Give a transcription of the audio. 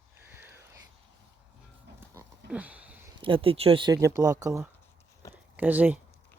А ти чого сьогодні плакала? Кажи.